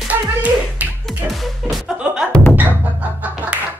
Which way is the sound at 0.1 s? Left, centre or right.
Centre.